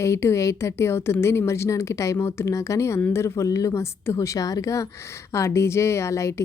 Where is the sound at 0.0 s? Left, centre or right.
Left.